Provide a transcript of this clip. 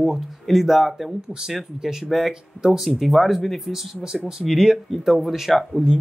Ele dá até 1% de cashback. Então, sim, tem vários benefícios que você conseguiria. Então, eu vou deixar o link.